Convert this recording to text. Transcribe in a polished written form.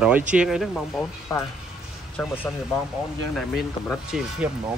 100ជាងអីហ្នឹងបងប្អូនបាទអញ្ចឹងបើសិនជាបងប្អូនយើងដែលមានកម្រិតជីវភាពហ្មង។